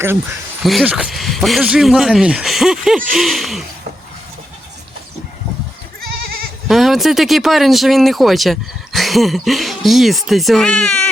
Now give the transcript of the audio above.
Ну ти ж покажи мамі. А оце такий парень, що він не хоче їсти сьогодні.